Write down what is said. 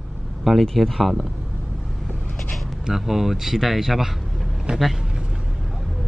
巴黎铁塔了，然后期待一下吧，拜拜。